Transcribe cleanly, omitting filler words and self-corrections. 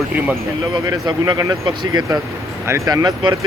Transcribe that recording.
पोल्ट्रीमधनं पिल्लं वगैरे सगुणाकडनंच पक्षी घेतात आणि त्यांनाच परत.